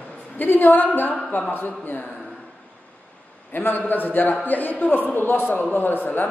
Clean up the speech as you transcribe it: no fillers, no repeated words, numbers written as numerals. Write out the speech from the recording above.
Jadi ini orang nggak apa maksudnya? Memang itu kan sejarah. Ya itu Rasulullah SAW.